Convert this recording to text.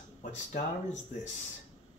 What star is this?